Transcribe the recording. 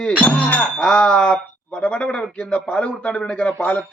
ఆ బడబడబడ కింద పాలు కుడతాడు వెనుక పాలు.